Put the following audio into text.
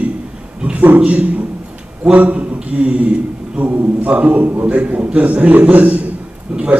Do que foi dito, quanto do valor ou da importância, da relevância do que vai